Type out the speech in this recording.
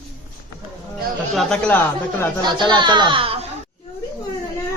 तकला तकला तकला, चला चला चला.